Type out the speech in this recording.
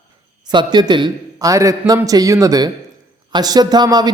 സത്യത്തിൽ ആ രത്നം ചെയ്യുന്നത് അശ്വത്ഥാമാവിന്റെ.